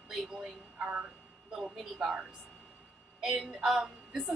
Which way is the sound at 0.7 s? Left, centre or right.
Right.